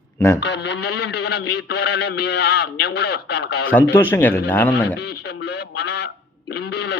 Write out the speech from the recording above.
ఒక 3 నెలలు ఉంటే కన్నా మీ ద్వారానే నేను కూడా వస్తాను కావాలంటే. సంతోషంగా రండి, ఆనందంగా. దేశంలో మన హిందువుల.